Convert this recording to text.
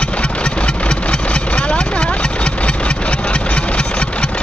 Ba lớn đó hết.